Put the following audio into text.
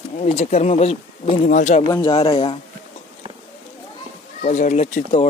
इस चक्कर में बस बेनीवाल साहब गंज जा रहे हैं। बस लच्छी तोड़।